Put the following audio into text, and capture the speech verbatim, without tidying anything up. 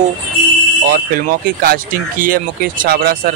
और फिल्मों की कास्टिंग की है मुकेश छाबड़ा सर।